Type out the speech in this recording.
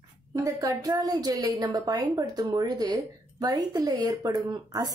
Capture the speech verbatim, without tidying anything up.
இந்த கற்றாழை ஜெல்லை நம்ம பயன்படுத்தும் பொழுது வயிற்றுல ஏற்படும்.